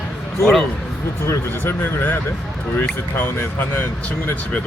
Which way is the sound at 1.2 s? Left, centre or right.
Left.